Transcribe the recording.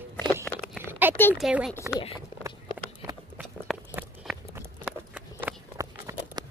I think they went here.